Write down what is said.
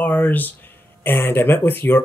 And I met with your